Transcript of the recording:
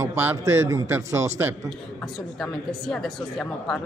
Parte di un terzo step? Assolutamente sì, adesso stiamo parlando.